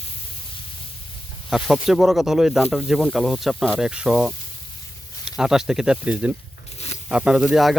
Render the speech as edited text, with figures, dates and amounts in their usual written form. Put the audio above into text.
আর সবচেয়ে বড় কথা হলো এই ধানটার জীবনকাল হচ্ছে আপনার 128 থেকে 33 দিন। আপনারা যদি